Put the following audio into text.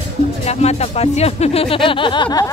Las matapasión.